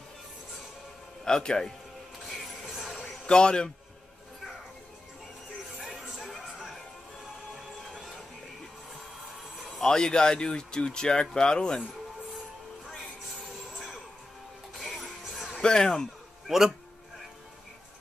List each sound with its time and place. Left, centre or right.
1.2 s a man's voice: centre
2.3 s music: centre
3.3 s speech: left
5.9 s music: centre
9.8 s speech: centre
13.7 s music: centre
15.6 s a man's voice: centre
16.4 s a man's voice: centre